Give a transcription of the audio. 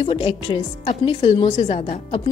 Bollywood actress अपनी फिल्मों से ज़्यादा अपने